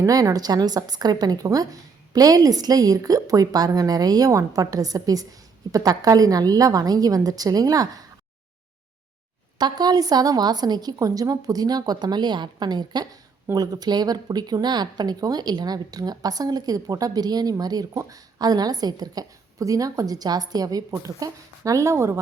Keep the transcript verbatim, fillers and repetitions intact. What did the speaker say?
இன்னும் என்னோடய channel subscribe பண்ணிக்கோங்க. ப்ளேலிஸ்ட்டில் இருக்குது, போய் பாருங்கள். நிறைய one pot recipes. இப்போ தக்காளி நல்லா வணங்கி வந்துடுச்சு இல்லைங்களா? தக்காளி சாதம் வாசனைக்கு கொஞ்சமாக புதினா கொத்தமல்லி ஆட் பண்ணியிருக்கேன். உங்களுக்கு ஃப்ளேவர் பிடிக்கும்னா ஆட் பண்ணிக்கோங்க, இல்லைனா விட்டுருங்க. பசங்களுக்கு இது போட்டால் பிரியாணி மாதிரி இருக்கும், அதனால சேர்த்துருக்கேன். புதினா கொஞ்சம் ஜாஸ்தியாகவே போட்டிருக்கேன். நல்லா ஒரு.